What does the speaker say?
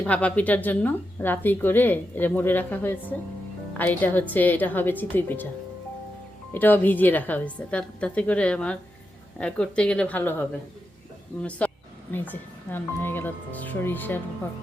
ভাপা পিঠার জন্য রাতেই করে এটা মুড়ে রাখা হয়েছে। আর এটা হচ্ছে, এটা হবে চিতই পিঠা, এটাও ভিজিয়ে রাখা হয়েছে, তাতে করে আমার করতে গেলে ভালো হবে। এই যে রান্না হয়ে গেল সরিষার ভর্তা।